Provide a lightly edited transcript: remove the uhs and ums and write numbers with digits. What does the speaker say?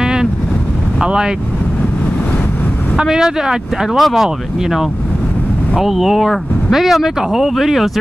I like, I mean, I love all of it, you know. Old lore. Maybe I'll make a whole video series.